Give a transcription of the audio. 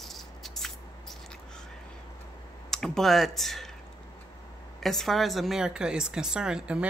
But as far as America is concerned,